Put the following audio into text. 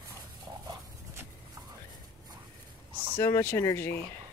So much energy.